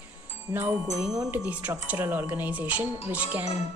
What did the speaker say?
Now going on to the structural organization, which can